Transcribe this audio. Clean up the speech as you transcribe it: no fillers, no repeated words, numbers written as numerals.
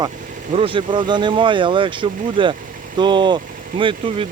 Грошей, правда, немає, але якщо буде, то ми ту від.